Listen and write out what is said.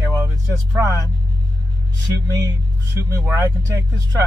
Well, if it's just Prime, shoot me where I can take this truck.